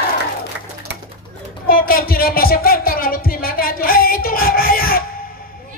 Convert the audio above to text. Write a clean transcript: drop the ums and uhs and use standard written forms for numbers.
Bukan tidak masuk kantor lalu terima gaji. Hei, itu uang rakyat.